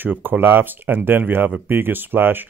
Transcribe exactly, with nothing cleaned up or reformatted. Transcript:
Tube collapsed, and then we have a big splash.